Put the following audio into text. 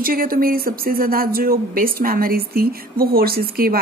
जगह तो मेरी सबसे ज्यादा जो बेस्ट मेमोरीज थी वो हॉर्सेस के।